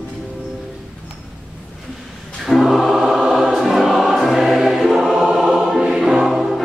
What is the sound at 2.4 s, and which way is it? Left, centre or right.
Choir, centre.